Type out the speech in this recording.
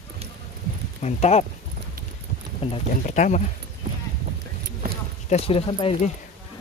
Mantap. Pendakian pertama. Kita sudah sampai di.